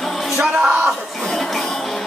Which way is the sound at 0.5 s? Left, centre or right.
Right.